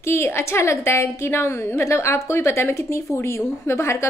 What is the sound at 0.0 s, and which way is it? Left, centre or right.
A woman's voice, left.